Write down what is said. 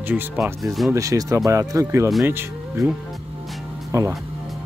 O espaço deles não, deixei eles trabalhar tranquilamente, viu? Olha lá.